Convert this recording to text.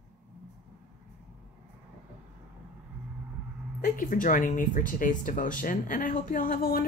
Thank you for joining me for today's devotion, and I hope you all have a wonderful